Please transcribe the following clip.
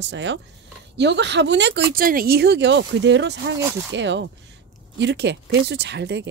여기 화분에 거 있잖아요. 이 흙요 그대로 사용해 줄게요. 이렇게 배수 잘 되게.